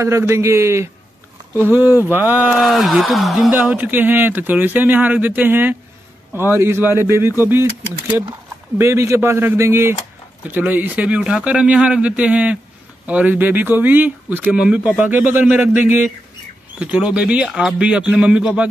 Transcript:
रख देंगे। ओहो वाह, ये तो जिंदा हो चुके हैं। तो चलो इसे हम यहाँ रख देते हैं और इस वाले बेबी को भी उसके बेबी के पास रख देंगे। तो चलो इसे भी उठाकर हम यहाँ रख देते हैं और इस बेबी को भी उसके मम्मी पापा के बगल में रख देंगे। तो चलो बेबी, आप भी अपने मम्मी पापा।